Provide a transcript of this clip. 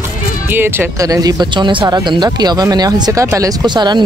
ये चेक करें जी, बच्चों ने सारा गंदा किया हुआ है। मैंने आहिल से कहा पहले इसको सारा।